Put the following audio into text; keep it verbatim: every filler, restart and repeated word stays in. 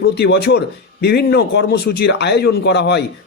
প্রতি বছর বিভিন্ন কর্মসূচির আয়োজন করা হয়।